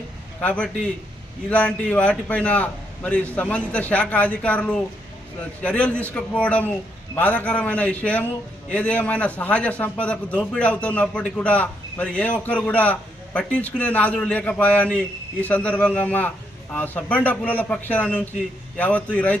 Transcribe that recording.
కాబట్టి ఇలాంటి వాటిపైన మరి సంబంధిత శాఖ అధికారులు చర్యలు తీసుకోకపోవడము బాధాకరమైన విషయము. ఏదేమైనా సహజ సంపదకు దోపిడీ అవుతున్నప్పటికీ కూడా మరి ఏ ఒక్కరు కూడా పట్టించుకునే నాదుడు లేకపోయాని ఈ సందర్భంగా మా సబ్బండ కులాల పక్షాల నుంచి యావత్తు ఈ రైతు.